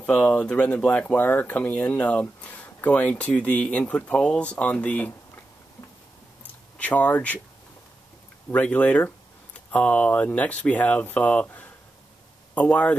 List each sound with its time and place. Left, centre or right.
0.0 s speech: centre
6.8 s speech: centre
8.5 s speech: centre